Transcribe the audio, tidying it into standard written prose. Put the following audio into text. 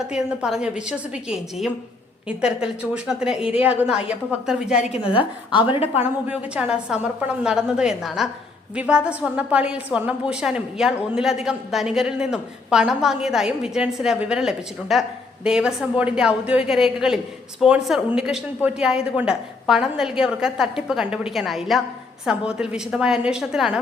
നടത്തിയതെന്ന് പറഞ്ഞ് വിശ്വസിപ്പിക്കുകയും ചെയ്യും. ഇത്തരത്തിൽ ചൂഷണത്തിന് ഇരയാകുന്ന അയ്യപ്പ ഭക്തർ വിചാരിക്കുന്നത് അവരുടെ പണം ഉപയോഗിച്ചാണ് സമർപ്പണം നടന്നത് എന്നാണ്. വിവാദ സ്വർണ്ണപ്പാളിയിൽ സ്വർണം പൂശാനും ഇയാൾ ഒന്നിലധികം ധനികരിൽ നിന്നും പണം വാങ്ങിയതായും വിജിലൻസിന് വിവരം ലഭിച്ചിട്ടുണ്ട്. ദേവസ്വം ബോർഡിന്റെ ഔദ്യോഗിക രേഖകളിൽ സ്പോൺസർ ഉണ്ണികൃഷ്ണൻ പോറ്റി ആയതുകൊണ്ട് പണം നൽകിയവർക്ക് തട്ടിപ്പ് കണ്ടുപിടിക്കാനായില്ല. സംഭവത്തിൽ വിശദമായ അന്വേഷണത്തിലാണ്.